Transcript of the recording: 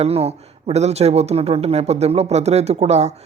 విడుదల చేయబోతున్నటువంటి నేపథ్యంలో ప్రతి రైతు కూడా